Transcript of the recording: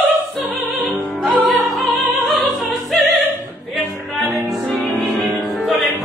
Wir treiben sie vor dem.